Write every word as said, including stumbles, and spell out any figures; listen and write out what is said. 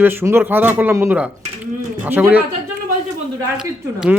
বেশ সুন্দর খাওয়া দাওয়া করলাম বন্ধুরা, আশা করি বাঁচার জন্য বলছে বন্ধুরা, আর কিচ্ছু না।